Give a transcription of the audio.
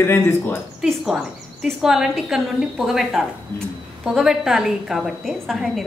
నిర్ణయం తీసుకోవాలి. తీసుకోవాలంటే ఇక్కడ నుండి పొగబెట్టాలి. కాబట్టి సహాయ.